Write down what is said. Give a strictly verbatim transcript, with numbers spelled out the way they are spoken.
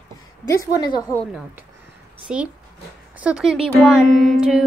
This one is a whole note. See? So it's gonna be one, two,